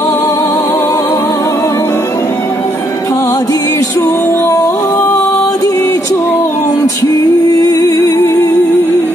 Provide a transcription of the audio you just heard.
他的树，我的衷曲。